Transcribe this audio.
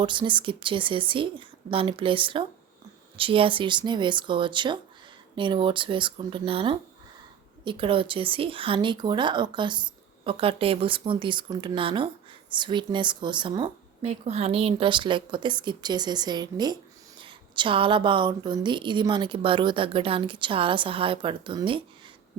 ఓట్స్ని skip చేసేసి దాని ప్లేస్లో చియా సీడ్స్ని వేసుకోవచ్చు. నేను ఓట్స్ వేసుకుంటున్నాను. ఇక్కడ వచ్చేసి హనీ కూడా ఒక టేబుల్ స్పూన్ తీసుకుంటున్నాను స్వీట్నెస్ కోసము. మీకు హనీ ఇంట్రెస్ట్ లేకపోతే స్కిప్ చేసేసేయండి. చాలా బాగుంటుంది. ఇది మనకి బరువు తగ్గడానికి చాలా సహాయపడుతుంది.